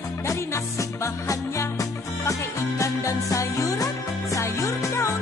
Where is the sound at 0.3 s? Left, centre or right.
Left.